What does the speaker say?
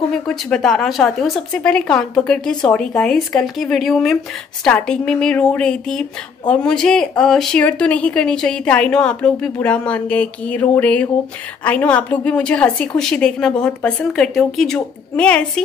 मैं कुछ बताना चाहती हूँ। सबसे पहले कान पकड़ के सॉरी गाइस, कल के वीडियो में स्टार्टिंग में मैं रो रही थी और मुझे शेयर तो नहीं करनी चाहिए थी। I know आप लोग भी बुरा मान गए कि रो रहे हो। I know आप लोग भी मुझे हंसी खुशी देखना बहुत पसंद करते हो कि जो मैं ऐसी।